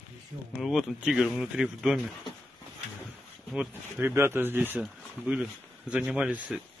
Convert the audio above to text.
Ну вот он, тигр внутри в доме. Вот ребята здесь были, занимались.